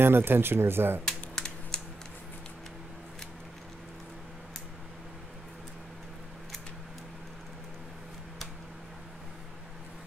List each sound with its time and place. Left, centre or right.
0.0 s speech: right
1.0 s typing: centre